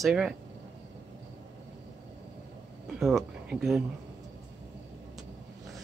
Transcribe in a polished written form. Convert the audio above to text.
Cigarette? No, you're good.